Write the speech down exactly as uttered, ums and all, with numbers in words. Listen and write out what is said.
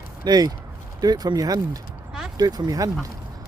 Nee, do it from your hand. Huh? Do it from your hand.